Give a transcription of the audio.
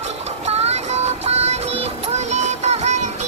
पानोपानी फुले बहरती.